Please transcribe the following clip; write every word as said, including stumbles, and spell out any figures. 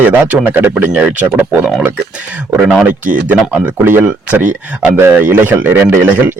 ஏதாச்சும் ஒன்று கடைப்பிடிங்க வச்சா கூட போதும் உங்களுக்கு. ஒரு நாளைக்கு தினம் அந்த குளியல் சரி, அந்த இலைகள் இரண்டு இலைகள்.